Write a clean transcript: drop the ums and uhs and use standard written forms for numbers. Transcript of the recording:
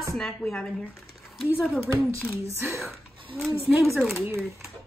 Snack we have in here. These are the ring teas. These names are weird.